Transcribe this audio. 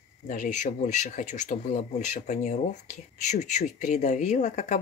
Даже еще больше хочу, чтобы было больше панировки. Чуть-чуть придавила, как